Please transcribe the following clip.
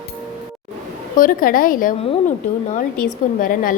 ஒரு கடாயில் 3 to 4 teaspoon வரை.